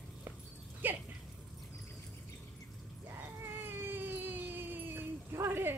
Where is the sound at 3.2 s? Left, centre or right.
Right.